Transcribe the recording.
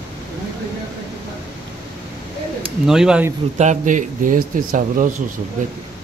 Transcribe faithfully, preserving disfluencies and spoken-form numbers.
No iba a disfrutar de, de este sabroso sorbete.